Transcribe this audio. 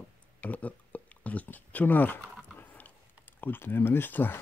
računar. Kod nema ništa.